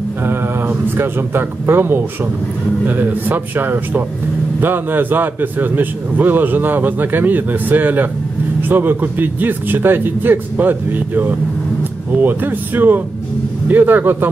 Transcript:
Скажем так, промоушен. Сообщаю, что данная запись выложена в ознакомительных целях. Чтобы купить диск, читайте текст под видео. Вот, и все. И вот так вот там.